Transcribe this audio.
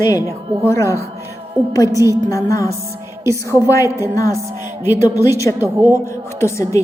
Селях, у горах, упадіть на нас і сховайте нас від обличчя того, хто сидить.